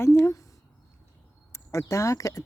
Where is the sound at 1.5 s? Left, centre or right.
Left.